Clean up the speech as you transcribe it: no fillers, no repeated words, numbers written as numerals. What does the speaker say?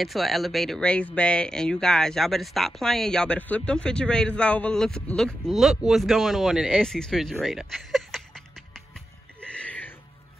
Into an elevated raised bed. And you guys, y'all better stop playing. Y'all better flip them refrigerators over. Look what's going on in Essie's refrigerator.